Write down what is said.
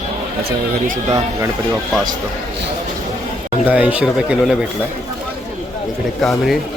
त्याच्या घरीसुद्धा गणपती बाप्पा असतो. अंडा 80 रुपये किलोने भेटला. इकडे कामणी.